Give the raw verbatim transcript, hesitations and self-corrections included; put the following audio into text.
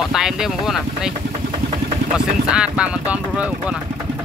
តែមទេបងប្អូនណានេះម៉ាស៊ីនស្អាតបាទមិនទាន់រុះរើបងប្អូនណា។